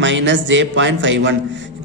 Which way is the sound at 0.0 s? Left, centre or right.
Right.